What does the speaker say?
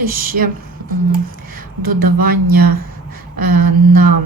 Ще додавання на